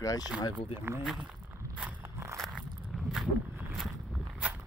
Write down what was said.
Recreation oval down there.